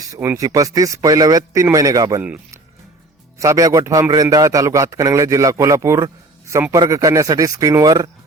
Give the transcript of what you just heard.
उंची 35, पहिलं वेत, 3 महिने गाभण. साबिया गोटफार्म, रेंदाळ, तालुका हातकणंगले, जिल्हा कोल्हापूर. संपर्क करण्यासाठी स्क्रीनवर.